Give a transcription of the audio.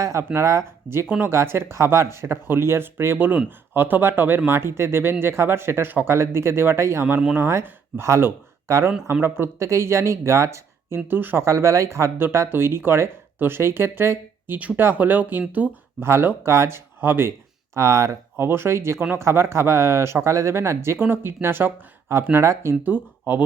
আপনারা যে কোনো গাছের খাবার, সেটা ফলিয়ার স্প্রে বলুন অথবা টবের মাটিতে দেবেন যে খাবার, সেটা সকালের দিকে দেওয়াটাই আমার মনে হয় ভালো। কারণ আমরা প্রত্যেকেই জানি গাছ কিন্তু সকালবেলায় খাদ্যটা তৈরি করে, তো সেই ক্ষেত্রে কিছুটা হলেও কিন্তু ভালো কাজ হবে। আর অবশ্যই যে কোনো খাবার সকালে দেবেন, আর যে কোনো কীটনাশক আপনারা কিন্তু অবশ্যই।